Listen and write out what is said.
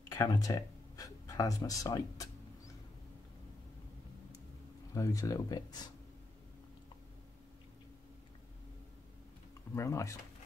Canotep plasmacyte. Loads of little bits. Real nice.